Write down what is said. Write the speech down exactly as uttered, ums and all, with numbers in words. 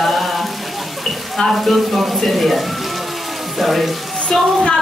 Hat gut funktioniert. Sorry. So.